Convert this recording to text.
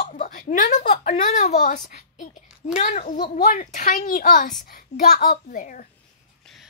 None of us, one tiny us got up there.